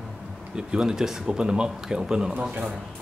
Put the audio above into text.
You want to just open the mouth? Can open or not? No, cannot.